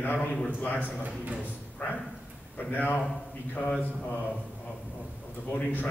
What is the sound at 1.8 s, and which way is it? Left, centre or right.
A man's voice, left.